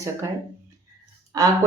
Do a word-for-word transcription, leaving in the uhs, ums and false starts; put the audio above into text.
શકાય. આ.